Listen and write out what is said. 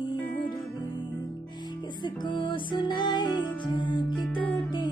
और रे, किसको सुनाए जाके टूटे।